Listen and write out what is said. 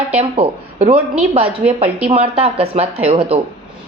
Tempo રોડની બાજુએ પલટી મારતા અકસ્માત થયો હતો.